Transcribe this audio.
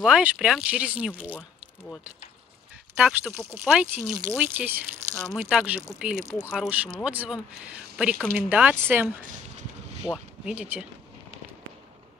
Прям через него. Вот. Так что покупайте, не бойтесь. Мы также купили по хорошим отзывам, по рекомендациям. О, видите?